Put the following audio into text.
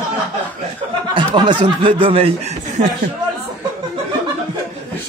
Information de Domeil.